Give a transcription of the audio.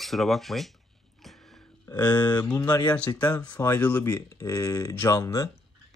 Kusura bakmayın. Bunlar gerçekten faydalı bir canlı.